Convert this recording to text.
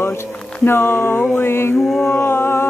Knowing what.